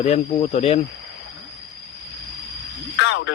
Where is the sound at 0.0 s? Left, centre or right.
Left.